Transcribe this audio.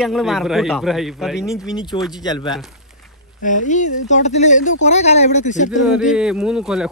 ഞങ്ങൾ മറക്കൂട്ടോ. പിന്നെ ചോദിച്ചു ചിലപ്പോ. ഈ തോട്ടത്തിൽ ഇത് കുറെ കാലം ഇവിടെ കൃഷി? ഒരു 3 കൊല്ലം.